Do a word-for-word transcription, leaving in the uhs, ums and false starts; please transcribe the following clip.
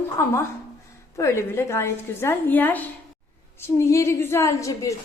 Ama böyle bile gayet güzel yer. Şimdi yeri güzelce bir